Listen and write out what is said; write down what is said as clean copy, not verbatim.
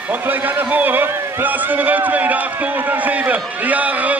Want wij gaan naar voren. Plaats nummer 2, de 807. Ja,